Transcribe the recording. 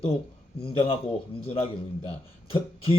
더욱 웅장하고 험준하게 보인다. 특히.